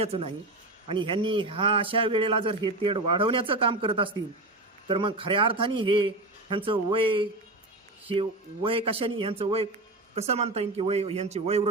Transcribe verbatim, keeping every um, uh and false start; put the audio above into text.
नाही. आणि ह्यांनी ह्या अशा वेळेला जर हे तेढ वाढवण्याचं काम करत असतील तर मग खऱ्या अर्थाने हे ह्यांचं वय, हे वय कशाने, ह्यांचं वय कसं म्हणता येईल की वय ह्यांचे वय.